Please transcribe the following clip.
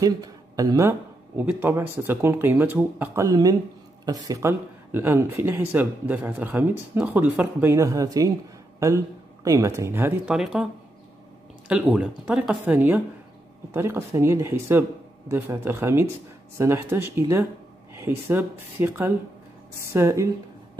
الماء، وبالطبع ستكون قيمته أقل من الثقل. الآن في لحساب دافعة أرخميدس نأخذ الفرق بين هاتين القيمتين. هذه الطريقة الأولى. الطريقة الثانية لحساب دافعة أرخميدس سنحتاج إلى حساب ثقل السائل.